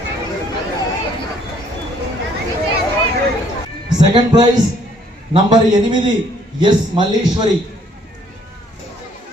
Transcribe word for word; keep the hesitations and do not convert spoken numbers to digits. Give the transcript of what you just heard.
Second prize number ఎనిమిది, yes Malleswari.